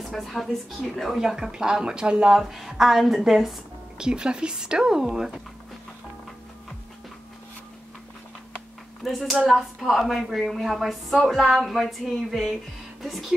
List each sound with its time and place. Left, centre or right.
0.1 s a woman's voice: centre
1.2 s speech: centre
2.3 s a woman's voice: centre
4.0 s speech: centre
9.0 s a woman's voice: centre